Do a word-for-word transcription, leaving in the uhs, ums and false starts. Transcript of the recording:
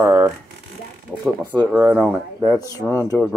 I'll put my foot right on it. That's run to a